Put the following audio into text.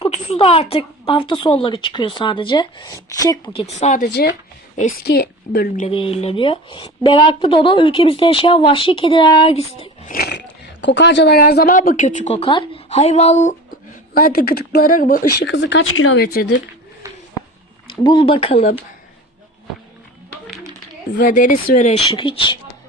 Kutusu da artık hafta sonları çıkıyor sadece. Çiçek buketi sadece eski bölümleri yayınlanıyor. Meraklı Dodo ülkemizde yaşayan vahşi kediler hangisidir? Kokarcalar her zaman mı kötü kokar? Hayvanlar da gıdıklanır mı? Işık hızı kaç kilometredir? Bul bakalım. Ve Deniz ve Reşit hiç.